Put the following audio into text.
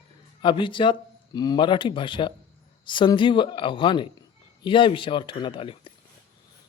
अभिजात मराठी भाषा संधी व आव्हाने या विषयावर ठेवण्यात आले होते.